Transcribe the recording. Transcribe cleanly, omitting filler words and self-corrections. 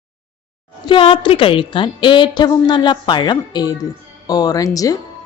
രാത്രി കഴിക്കാൻ ഏറ്റവും നല്ല പഴം ഏത്? ഓറഞ്ച്.